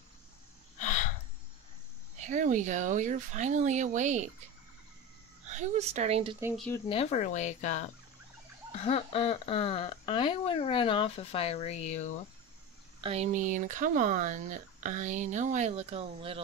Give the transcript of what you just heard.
Here we go, you're finally awake. I was starting to think you'd never wake up. I wouldn't run off if I were you. I mean, come on. I know I look a little